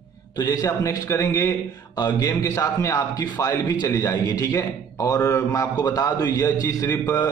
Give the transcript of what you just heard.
तो जैसे आप नेक्स्ट करेंगे गेम के साथ में आपकी फाइल भी चली जाएगी, ठीक है। और मैं आपको बता दूं यह चीज़ सिर्फ